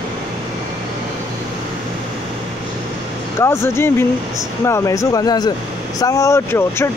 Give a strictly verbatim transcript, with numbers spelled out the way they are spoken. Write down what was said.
高池金平没有美术馆站是三二二九七。